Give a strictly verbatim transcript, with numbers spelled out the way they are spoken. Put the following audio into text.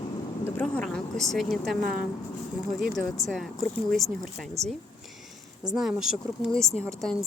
Доброго ранку! Сьогодні тема мого відео – це крупнолисні гортензії. Знаємо, що крупнолисні гортензії